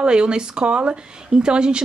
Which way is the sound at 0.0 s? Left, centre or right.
Right.